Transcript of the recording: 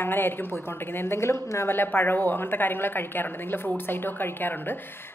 അങ്ങനെ ആയിരിക്കും പോയിക്കൊണ്ടിരിക്കുന്നത്. എന്തെങ്കിലും വല്ല പഴമോ അങ്ങനത്തെ കാര്യങ്ങളൊക്കെ കഴിക്കാറുണ്ട്, എന്തെങ്കിലും ഫ്രൂട്ട്സ് ഐറ്റമൊക്കെ കഴിക്കാറുണ്ട്.